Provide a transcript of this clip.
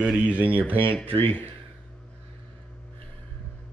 Goodies in your pantry.